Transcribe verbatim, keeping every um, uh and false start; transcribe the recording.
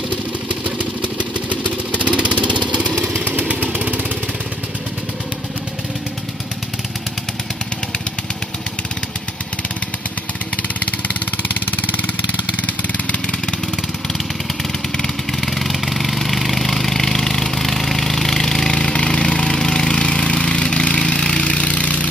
(no speech)